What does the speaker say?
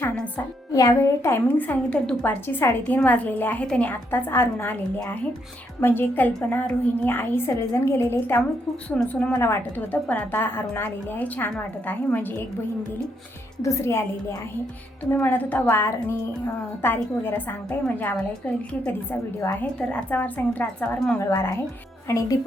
छान असाल. यावेळी टायमिंग सांगितलं तर दुपारची 3:30 वाजलेले आहेत आणि आत्ताच अरुणा आलेली आहे. म्हणजे कल्पना, रोहिणी, आई सगळेजण गेलेले, त्यामुळे खूप सुनं सुनं मला वाटत होतं. पण आता अरुणा आलेली आहे, छान वाटत आहे. म्हणजे एक बहीण गेली, दुसरी आलेली आहे. तुम्ही म्हणत होता वार आणि तारीख वगैरे सांगताय, म्हणजे आम्हाला कळेल की कधीचा व्हिडिओ आहे. तर आजचा वार सांगितलं, आजचा वार मंगळवार आहे आणि.